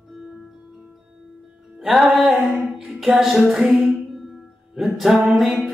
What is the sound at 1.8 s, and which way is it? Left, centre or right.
Music, centre.